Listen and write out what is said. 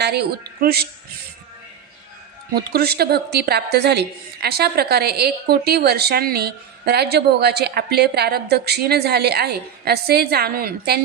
उत्कृष्ट उत्कृष्ट भक्ती प्राप्त झाली. अशा प्रकारे 1 कोटी वर्षांनी राज्यभोगाचे आपले प्रारब्ध क्षीण झाले आहे असे जाणून त्यांनी.